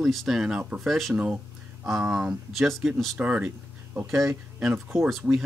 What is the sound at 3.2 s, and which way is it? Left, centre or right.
Speech, centre.